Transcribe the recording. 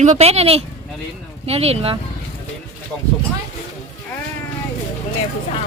บ่เป็ดอันนี้ แนวลิ้น แนวดินบ่ แนวลิ้นในกล่องสุก อ้ายแม่ผู้สาว